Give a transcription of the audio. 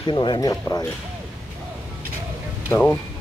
Que não é a minha praia. Então,